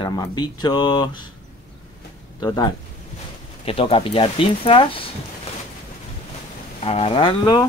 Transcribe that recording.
Más bichos. Total, que toca pillar pinzas, agarrarlo.